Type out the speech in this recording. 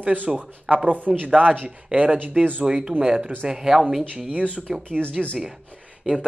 Professor, a profundidade era de 18 metros. É realmente isso que eu quis dizer. Então,